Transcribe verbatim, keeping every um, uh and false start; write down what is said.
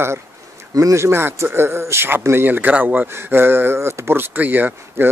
من جماعة شعبنية القراوة، تبرزقية.